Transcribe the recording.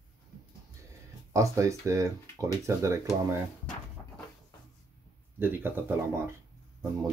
Asta este colecția de reclame dedicată pe Lamar în mod.